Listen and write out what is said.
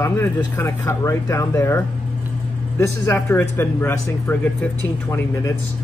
I'm gonna just kind of cut right down there. This is after it's been resting for a good 15, 20 minutes.